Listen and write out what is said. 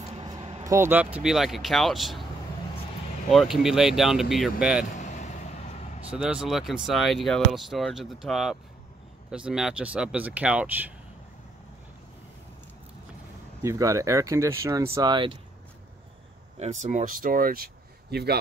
Pulled up to be like a couch, or it can be laid down to be your bed. So there's a look inside. You got a little storage at the top. There's the mattress up as a couch. You've got an air conditioner inside and some more storage. You've got